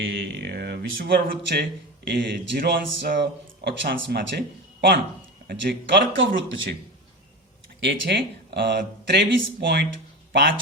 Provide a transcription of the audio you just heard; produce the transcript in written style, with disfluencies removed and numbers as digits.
વિષુવવૃત્ત છે એ 0 અંશ અક્ષાંશમાં છે, પણ જે કર્કવૃત્ત છે એ છે 23.5.